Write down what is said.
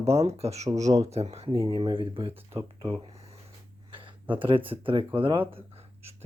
Банка, що жовтим лініями відбити, тобто на 33 квадрати.